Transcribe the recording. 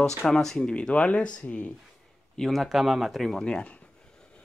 Dos camas individuales y una cama matrimonial.